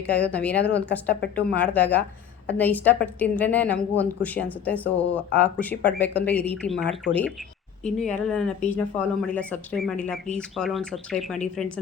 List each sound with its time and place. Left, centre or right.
0.0 s speech: centre
1.2 s speech: left
1.5 s speech: centre